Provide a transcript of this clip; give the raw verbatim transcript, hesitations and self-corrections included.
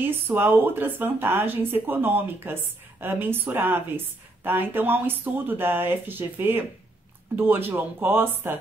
Isso, há outras vantagens econômicas uh, mensuráveis, tá? Então, há um estudo da F G V, do Odilon Costa,